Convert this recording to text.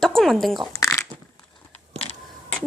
떡국 만든 거.